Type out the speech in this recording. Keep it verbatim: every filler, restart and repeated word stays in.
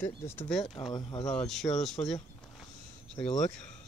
Just a bit. I thought I'd share this with you. Take a look.